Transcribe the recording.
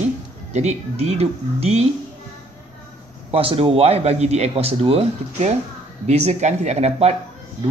Jadi d kuasa 2y bagi dx kuasa 2, kita bezakan, kita akan dapat.